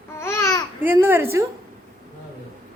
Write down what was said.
ഇതെന്ന് വരച്ചു?